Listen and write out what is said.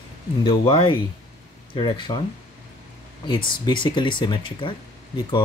In the Y direction, it's basically symmetrical because